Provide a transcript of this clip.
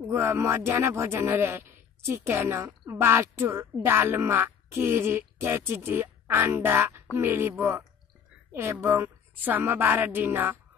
ମଧ୍ୟାହ୍ନ ଭୋଜନରେ ଚିକେନ, ଭାତ, ଡାଲମା, କ୍ଷୀରି, ଖେଚୁଡ଼ି, ଅଣ୍ଡା ମିଳିବ ଏବଂ ସୋମବାର ଦିନ।